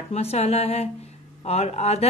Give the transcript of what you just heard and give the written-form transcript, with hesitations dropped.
मसाला है और आधा।